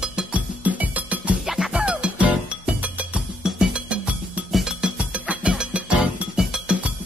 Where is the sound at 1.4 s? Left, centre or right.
Centre.